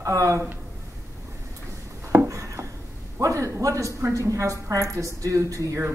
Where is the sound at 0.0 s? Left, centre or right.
Right.